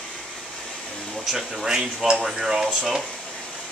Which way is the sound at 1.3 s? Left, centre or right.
Centre.